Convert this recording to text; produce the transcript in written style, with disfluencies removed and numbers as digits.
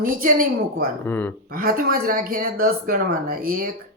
નીચે નહીં મૂકવાનું, હાથમાં જ રાખીને 10 ગણવાના. 1.